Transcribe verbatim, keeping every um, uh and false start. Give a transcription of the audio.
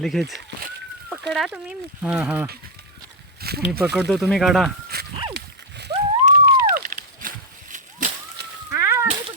खेच. पकडा तुम्ही. हां हां, मी पकडतो, तुम्ही काढा. हा.